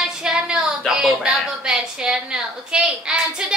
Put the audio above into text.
Channel again, Double Bear. Double Bear Channel. Okay, and today.